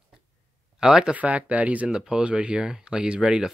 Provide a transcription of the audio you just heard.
I like the fact that he's in the pose right here, like he's ready to